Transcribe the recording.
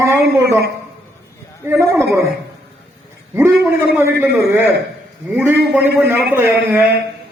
போனாலும் போட்டோம், நீ என்ன பண்ண போற? முடிவு பண்ணி தானே வீட்டுல இருந்து வருது. முடிவு பண்ணி போய் நிலத்துல இறங்குங்க.